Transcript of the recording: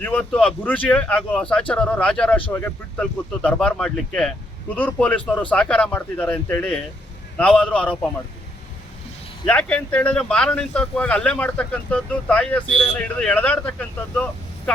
ಇವತ್ತು ಆ ಗುರುಜಿ ಹಾಗೂ ಸಹಚರರು ರಾಜಾರೋಷವಾಗಿ ಪಿಟ್ಟಲ್ಲಿ ಕೂತು ದರ್ಬಾರ್ ಮಾಡಲಿಕ್ಕೆ ಕುದೂರು ಪೊಲೀಸ್ನವರು ಸಹಕಾರ ಮಾಡ್ತಿದ್ದಾರೆ ಅಂತೇಳಿ ನಾವಾದರೂ ಆರೋಪ ಮಾಡ್ತೀವಿ. ಯಾಕೆ ಅಂತ ಹೇಳಿದ್ರೆ, ಮಾರಣಾಂತಿಕವಾಗಿ ಹಲ್ಲೆ ಮಾಡ್ತಕ್ಕಂಥದ್ದು, ತಾಯಿಯ ಸೀರೆಯನ್ನು ಹಿಡಿದು ಎಳೆದಾಡ್ತಕ್ಕಂಥದ್ದು.